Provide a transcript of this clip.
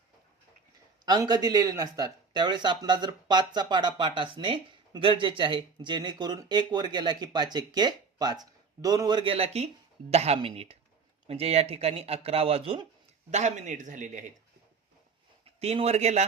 अंक दिलेले नसतात, त्यावेळेस आपला जर 5चा पाडा पाठ असणे गरजेचे आहे, जेणेकरून एक वर गेला की 5 एके 5, दोन वर गेला की 10 मिनिट, म्हणजे या ठिकाणी 11 वाजून 10 मिनिट झालेले आहेत. तीन वर गेला.